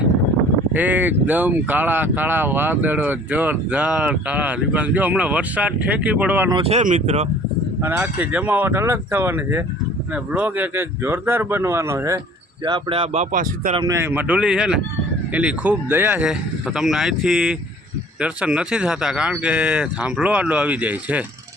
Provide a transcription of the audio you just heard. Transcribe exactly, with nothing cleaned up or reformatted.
એકદમ કાળા કાળા વાદળો, જોરદાર કાળા રિબાન. જો હમણાં વરસાદ ઠેકી પડવાનો છે મિત્રો, અને આખી જમાવટ અલગ થવાની છે અને બ્લોગ એક એક જોરદાર બનવાનો છે. જે આપણે આ બાપા સીતારામની મઢુલી છે ને, એની ખૂબ દયા છે. તો તમને અહીંથી દર્શન નથી થતા, કારણ કે થાંભલો આડો આવી જાય છે.